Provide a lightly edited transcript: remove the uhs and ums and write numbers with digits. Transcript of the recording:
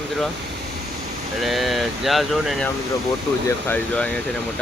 મિત્રો. અને જ્યાં જો ને ત્યાં મિત્રો બોટું દેખાય. જો અહીંયા છે ને મોટા.